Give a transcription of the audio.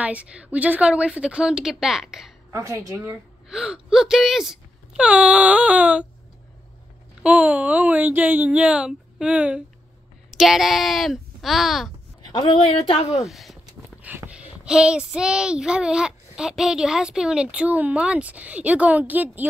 Guys, we just gotta wait for the clone to get back. Okay, Junior. Look, there he is! Oh, I want to take a nap. Get him! Ah! I'm gonna lay on top of him. Hey, say, you haven't paid your house payment in 2 months. You're gonna get your